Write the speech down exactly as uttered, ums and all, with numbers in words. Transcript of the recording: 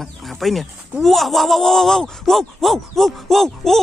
Ngapain ya? Wah, wow, wow, wow, wow, wow, wow, wow, wow, wow.